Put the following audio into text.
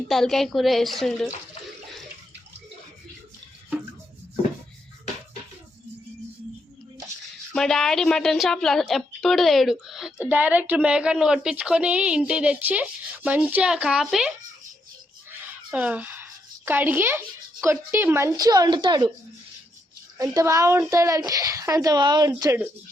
తలకాయ కూర వేస్తుండు. మా డాడీ మటన్ షాప్లో ఎప్పుడు తేడు, డైరెక్ట్ మేకను కొట్టించుకొని ఇంటికి తెచ్చి మంచిగా కాపి కడిగి కొట్టి మంచిగా వండుతాడు. ఎంత బాగా వండుతాడు అంటే అంత బాగా వండుతాడు.